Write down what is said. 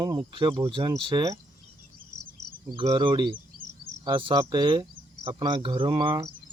મુખ્ય ભોજન છે ગરોળી. આ સાપે આપણા ઘરોમાં.